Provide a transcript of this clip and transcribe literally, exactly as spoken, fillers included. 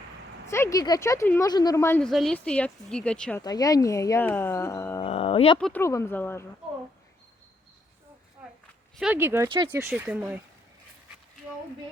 Це гігачат, він може нормально залізти як гігачат, а я ні, я. Я по трубам залажу. О. Все, гігачат, тиши ты мой. Я убил.